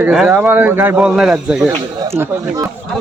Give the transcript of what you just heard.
আমার গায়ে বল নাই রাত জাগে।